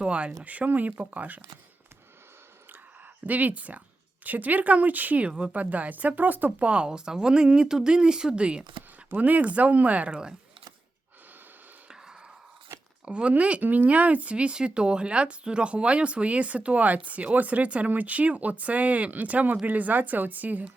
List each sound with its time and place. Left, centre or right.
0.0 s speech: right
3.2 s speech: right
6.7 s speech: centre
9.1 s speech: right
10.1 s speech: centre
13.1 s speech: right